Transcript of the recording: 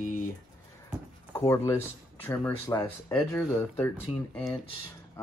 The cordless trimmer slash edger, the 13-inch.